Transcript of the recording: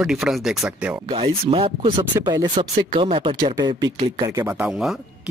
Difference देख सकते हो। गाइस मैं आपको सबसे पहले सबसे कम एपर्चर पे पिक क्लिक करके बताऊंगा।